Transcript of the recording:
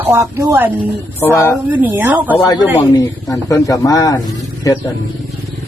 ออกอยู่อัน เพราะว่า เสาอยู่นี่เฮาก็ เพราะว่าอยู่หม่องนี้อันเพิ่นก็มาอันเฮ็ดอัน